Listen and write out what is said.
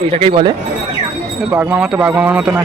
এটাকেই বলে। বাঘমামা তো বাঘমামার মতো না।